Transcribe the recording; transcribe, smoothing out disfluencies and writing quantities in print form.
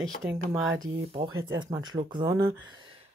Ich denke mal, die braucht jetzt erstmal einen Schluck Sonne.